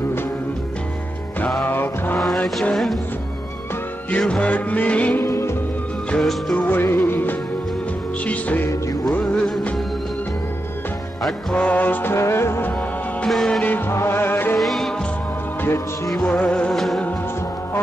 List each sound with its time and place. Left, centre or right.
1.6 s music: left
2.7 s music: centre
4.2 s music: centre
5.2 s music: left
6.5 s music: left
11.5 s music: centre
13.3 s music: centre
13.6 s music: left
14.6 s music: centre
16.2 s music: centre
16.7 s music: centre